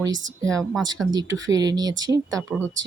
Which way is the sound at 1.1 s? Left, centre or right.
Centre.